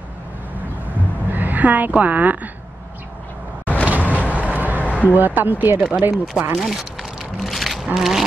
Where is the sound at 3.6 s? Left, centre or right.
Left.